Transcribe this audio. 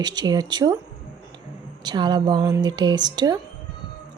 చేయొచ్చు. చాలా బాగుంది టేస్ట్.